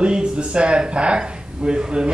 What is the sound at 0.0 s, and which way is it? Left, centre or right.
Speech, right.